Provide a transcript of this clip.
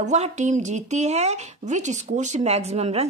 वह टीम जीती है which scores maximum run.